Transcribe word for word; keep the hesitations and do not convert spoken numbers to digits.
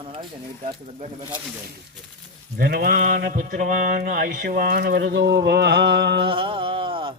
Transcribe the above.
આવી જાય ને એવી રીતે આશીર્વાદ બેઠા બેઠા આપી જાય. ધનવાન પુત્રવાન આયુષ્યવાન વરદો ભવ.